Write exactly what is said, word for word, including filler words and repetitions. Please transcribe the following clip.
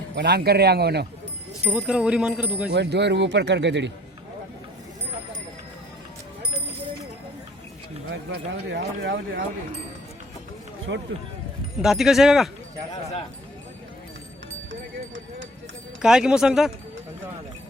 पण अंग कर रे अंग. सोबत करा, वरी मान करा दोघांची. वर दोर ऊपर कर गदडी. बस बस, राहू दे, राहू दे, राहू दे, राहू दे, सोड तू. दाती कसे आहे काका? काय किंमत सांगता?